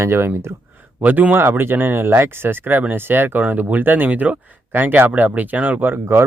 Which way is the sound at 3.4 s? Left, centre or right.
Right.